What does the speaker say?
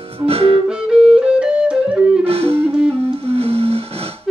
(no speech)